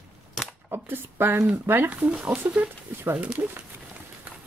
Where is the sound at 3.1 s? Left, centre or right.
Right.